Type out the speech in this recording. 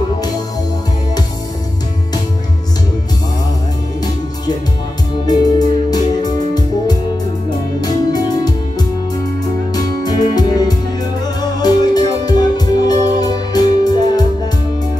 Rồi mai trên hoang vu bên phố gầy, người nhớ trong mắt mong.